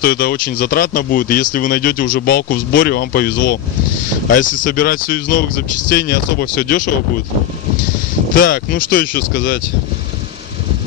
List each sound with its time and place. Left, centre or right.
0.0 s speech: left
8.4 s speech: left